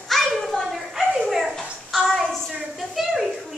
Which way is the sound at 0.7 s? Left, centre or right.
Centre.